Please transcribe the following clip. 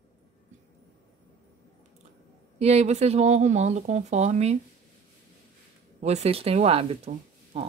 E aí, vocês vão arrumando conforme vocês têm o hábito. Ó.